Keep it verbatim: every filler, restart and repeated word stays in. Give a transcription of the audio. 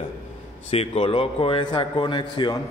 Si coloco esa conexión,